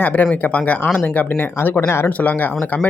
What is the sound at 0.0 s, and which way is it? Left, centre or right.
Speech, left.